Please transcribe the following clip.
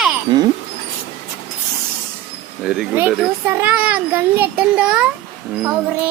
Very good. చూసారా gun ఎట్టుందో?